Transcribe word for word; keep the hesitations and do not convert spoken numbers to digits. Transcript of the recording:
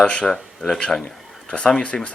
Dalsze leczenie. Czasami jesteśmy w